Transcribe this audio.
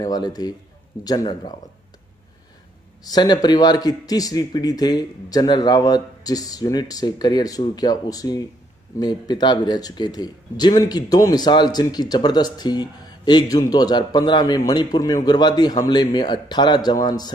वाले थे जनरल रावत। सैन्य परिवार की तीसरी पीढ़ी थे जनरल रावत। जिस यूनिट से करियर शुरू किया उसी में पिता भी रह चुके थे। जीवन की दो मिसाल जिनकी जबरदस्त थी। 1 जून 2015 में मणिपुर में उग्रवादी हमले में 18 जवान।